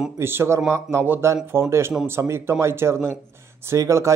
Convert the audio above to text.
വിശ്വകർമ്മ നവോത്ഥാൻ ഫൗണ്ടേഷനും സംയുക്തമായി ചേർന്ന് സ്ത്രീകൾക്കായി.